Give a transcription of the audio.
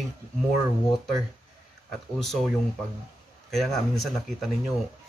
More water. At also yung pag, kaya nga minsan nakita ninyo.